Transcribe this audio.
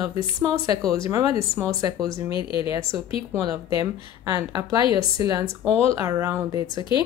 Of the small circles, remember the small circles you made earlier, so pick one of them and apply your sealant all around it, okay?